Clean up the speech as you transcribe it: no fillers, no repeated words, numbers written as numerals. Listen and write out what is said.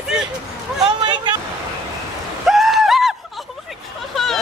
Oh my god! Oh my god!